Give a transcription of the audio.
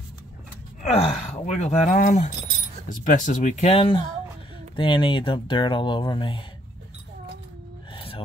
Wiggle that on as best as we can. Danny, you dumped dirt all over me. It's